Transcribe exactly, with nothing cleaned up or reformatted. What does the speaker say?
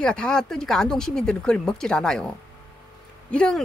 다 뜨니까 안동 시민들은 그걸 먹질 않아요. 이런.